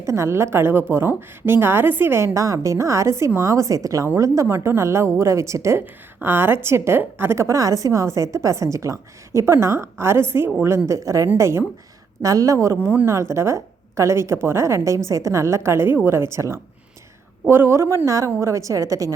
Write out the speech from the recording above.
நல்லா கழுவ போகிறோம். நீங்கள் அரிசி வேண்டாம் அப்படின்னா அரிசி மாவு சேர்த்துக்கலாம். உளுந்தை மட்டும் நல்லா ஊற வச்சுட்டு அரைச்சிட்டு அதுக்கப்புறம் அரிசி மாவு சேர்த்து பிசைஞ்சிக்கலாம். இப்போ நான் அரிசி உளுந்து ரெண்டையும் நல்லா ஒரு 3-4 தடவை கழுவிக்க போகிறேன். ரெண்டையும் சேர்த்து நல்லா கழுவி ஊற வச்சிடலாம். ஒரு மணி நேரம் ஊற வச்சு எடுத்துட்டிங்கன்னா.